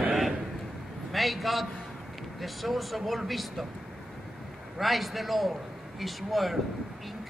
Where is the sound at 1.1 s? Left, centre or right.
Centre.